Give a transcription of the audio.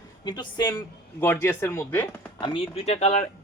কিন্তু সেম গর্জিয়াসের মধ্যে। আমি দুইটা কালার।